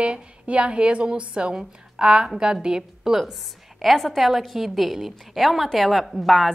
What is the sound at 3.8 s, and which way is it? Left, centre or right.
A woman's voice, centre.